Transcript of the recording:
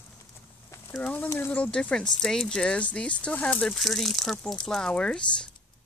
They're all in their little different stages. These still have their pretty purple flowers.